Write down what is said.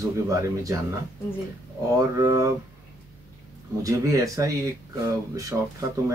के बारे में जानना। जी। और मुझे भी ऐसा ही एक शौक था, तो।